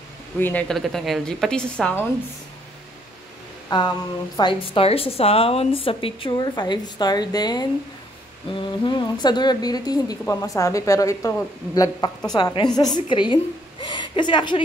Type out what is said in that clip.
Winner talaga tong LG. Pati sa sounds, 5 stars sa sounds, sa picture, 5 star din. Sa durability, hindi ko pa masabi. Pero ito, lagpak to sa akin sa screen. Kasi actually,